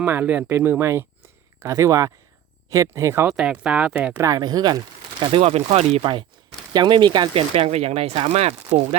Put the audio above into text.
มารถเลื่อนเป็นมือใหม่ ก็ถือว่า เฮ็ดให้เขาแตกตาแตกรากได้คือกันก็ถือว่าเป็นข้อดีไป ยังไม่มีการเปลี่ยนแปลงแต่อย่างใดสามารถปลูกได้